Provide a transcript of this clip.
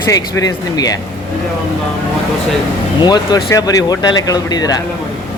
Experience ನಿಮಗೆ? ಇದೆ ಒಂದು 30 ವರ್ಷ ಆಯ್ತು. 30 ವರ್ಷ ಬರೀ ಹೋಟೆಲೇ ಕಳೆದ್ಬಿಟ್ಟಿದ್ದೀರಾ? ಎಲ್ಲ ಮಾಡಿ.